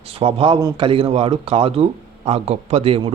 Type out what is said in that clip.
స్వభావం కలిగిన వాడు కాదు ఆ గొప్ప దేవుడు.